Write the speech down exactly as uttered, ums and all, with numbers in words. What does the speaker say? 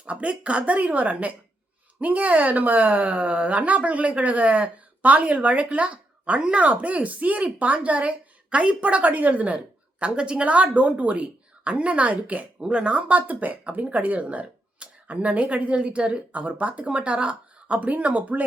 அப்படியே கதறிடுவார் அண்ணன். நீங்க நம்ம அண்ணா பல்கலைக்கழக பாலியல் வழக்குல அண்ணா அப்படியே சீறி பாஞ்சாரே, கைப்பட கடிதம் எழுதினாரு. தங்கச்சிங்களா don't worry, அண்ணன் நான் இருக்கேன், உங்களை நான் பார்த்துப்பேன் அப்படின்னு கடிதம் எழுதினாரு. அண்ணனே கடிதம் எழுதிட்டாரு, அவர் பார்த்துக்க மாட்டாரா அப்படின்னு நம்ம பிள்ளை.